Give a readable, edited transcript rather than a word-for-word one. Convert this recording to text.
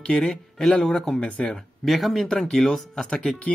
Quiere, él la logra convencer. Viajan bien tranquilos hasta que Kim